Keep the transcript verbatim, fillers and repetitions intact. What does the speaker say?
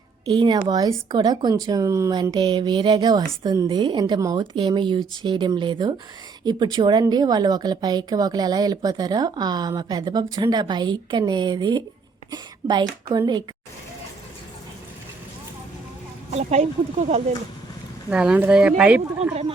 ఈ నా వాయిస్ కూడా కొంచెం అంటే వేరేగా వస్తుంది, అంటే మౌత్ ఏమీ యూజ్ చేయడం లేదు. ఇప్పుడు చూడండి, వాళ్ళు ఒకళ్ళ పైకి ఒకరు ఎలా వెళ్ళిపోతారో. మా పెద్ద పాప చూడండి, ఆ బైక్ అనేది బైక్ కొండ. అలా పైకి గుద్దుకోగలదు. అలాంటిది పైప్.